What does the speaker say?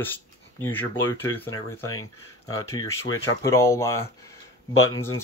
Just use your Bluetooth and everything to your Switch. I put all my buttons and